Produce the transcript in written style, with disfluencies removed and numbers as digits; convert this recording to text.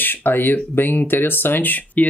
Aí bem interessante. E